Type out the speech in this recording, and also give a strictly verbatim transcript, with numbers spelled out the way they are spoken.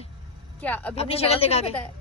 क्या अभी अपनी शक्ल दिखा के।